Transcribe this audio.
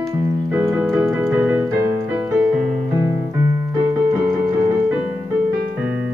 (no speech)